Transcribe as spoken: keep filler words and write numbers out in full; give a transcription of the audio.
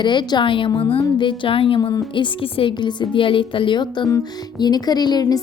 Can Yaman'ın ve Can Yaman'ın eski sevgilisi Diletta Leotta'nın yeni karelerini.